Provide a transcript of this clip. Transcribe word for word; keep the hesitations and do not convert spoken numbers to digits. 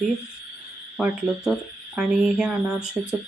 वाटलं तर. आणि हे अनारशाचं.